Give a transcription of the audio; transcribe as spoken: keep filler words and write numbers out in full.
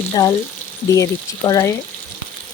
ডাল দিয়ে দিচ্ছি কড়াইয়ে।